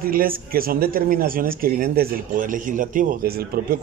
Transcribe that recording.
Decirles que son determinaciones que vienen desde el Poder Legislativo, desde el propio